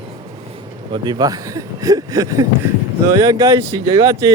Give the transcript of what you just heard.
O, di ba? So, ayan guys, enjoy watching.